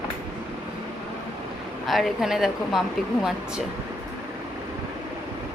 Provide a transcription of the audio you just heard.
আর এখানে দেখো মাম্পি ঘুমাচ্ছে।